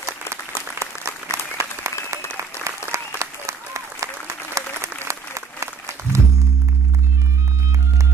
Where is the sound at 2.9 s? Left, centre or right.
Right.